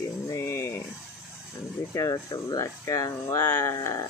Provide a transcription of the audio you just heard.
Ini nanti kalau ke belakang, wah.